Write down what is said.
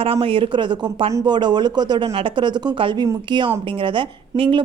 மாறாமல் இருக்கிறதுக்கும் பண்போட ஒழுக்கத்தோடு நடக்கிறதுக்கும் கல்வி முக்கியம் அப்படிங்கிறத நீங்களும்.